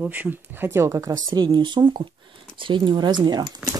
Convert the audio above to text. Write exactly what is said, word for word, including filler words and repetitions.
В общем, хотела как раз среднюю сумку среднего размера.